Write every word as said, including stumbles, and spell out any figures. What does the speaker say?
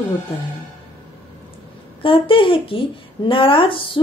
होता है। कहते हैं कि नाराज।